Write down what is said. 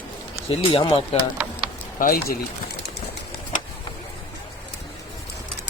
Jelly ஆமாக்கா, காய் jelly.